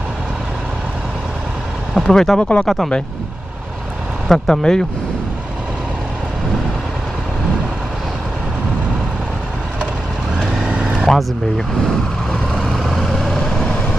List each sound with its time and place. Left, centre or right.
2.0 s speech: centre
2.6 s speech: centre
4.3 s speech: centre
10.7 s vehicle: centre
11.1 s speech: centre
12.6 s vehicle: centre